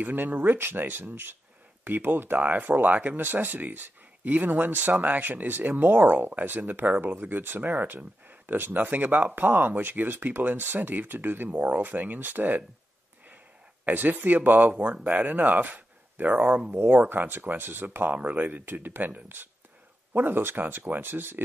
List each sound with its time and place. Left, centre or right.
0.0 s speech: right
13.8 s speech: right